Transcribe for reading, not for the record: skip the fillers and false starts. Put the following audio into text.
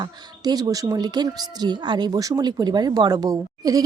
তেজ বসু মল্লিকের স্ত্রী আর এই বসু মল্লিক পরিবারের বড় বউ। এদিকে।